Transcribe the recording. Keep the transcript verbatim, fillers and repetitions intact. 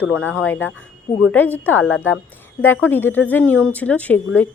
তুলনা হয় না, পুরোটাই যেহেতু আলাদা। দেখো, দিদিটার যে নিয়ম ছিল সেগুলো।